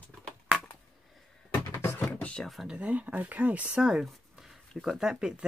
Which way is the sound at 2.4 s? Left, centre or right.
Centre.